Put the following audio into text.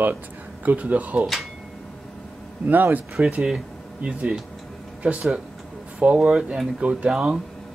Go to the hole. Now it's pretty easy. Just forward and go down.